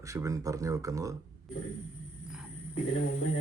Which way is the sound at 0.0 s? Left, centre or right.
Centre.